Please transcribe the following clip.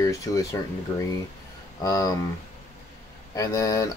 To a certain degree. And then